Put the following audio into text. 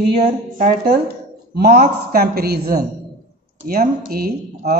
Here title marks comparison, MARKS.